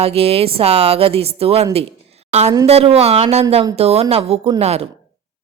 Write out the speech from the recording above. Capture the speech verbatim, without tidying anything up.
అలాగే సాగదీస్తూ అంది. అందరూ ఆనందంతో నవ్వుకున్నారు.